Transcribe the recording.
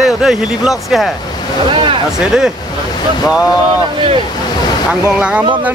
De Hili Vlogs ke hai. Ase de. Ba. Angbong lang angbong nang.